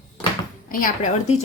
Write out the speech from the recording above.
અહીંયા આપણે અડધી